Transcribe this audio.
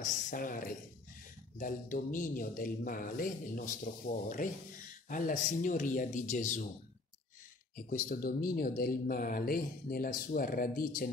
Passare dal dominio del male nel nostro cuore alla signoria di Gesù. E questo dominio del male nella sua radice.